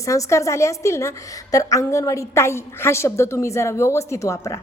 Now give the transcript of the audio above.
संस्कार झाले असतील ना, तर अंगणवाडी ताई हा शब्द तुम्ही जरा व्यवस्थित वापरा.